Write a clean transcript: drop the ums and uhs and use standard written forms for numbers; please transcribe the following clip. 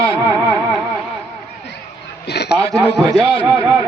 આજનું ભજન.